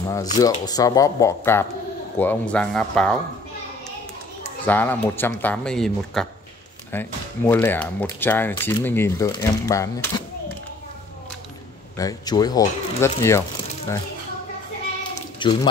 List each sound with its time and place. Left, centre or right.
0.4 s speech: centre
4.6 s speech: centre
12.0 s speech: centre
15.3 s speech: centre